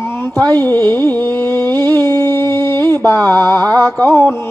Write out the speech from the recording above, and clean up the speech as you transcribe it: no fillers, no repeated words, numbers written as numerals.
Thấy bà con.